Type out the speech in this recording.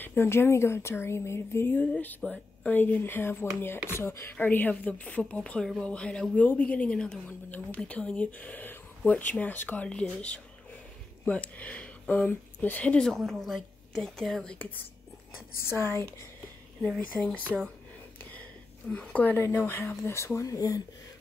Now, Gemigod's already made a video of this, but I didn't have one yet, so I already have the football player bobblehead. I will be getting another one, but I will be telling you which mascot it is. But his head is a little like that, like it's to the side and everything, so I'm glad I now have this one. And